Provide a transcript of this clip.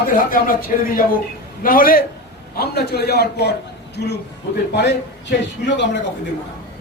তাদের হাতে আমরা ছেড়ে দিয়ে যাব, না হলে আমরা চলে যাওয়ার পর জুলুম হতে পারে, সেই সুযোগ আমরা কাউকে দেবো না।